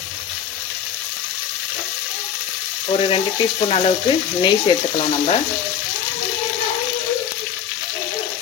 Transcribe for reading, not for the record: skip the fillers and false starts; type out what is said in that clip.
ஒரு 2 டீஸ்பூன் அளவுக்கு நெய் சேர்த்துக்கலாம் நம்ம.